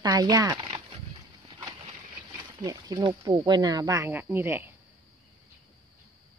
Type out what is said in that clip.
ตายยาก เนี่ยที่นกปลูกไว้หน้าบ้านอะนี่แหละ